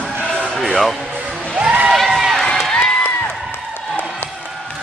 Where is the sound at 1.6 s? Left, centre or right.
Centre.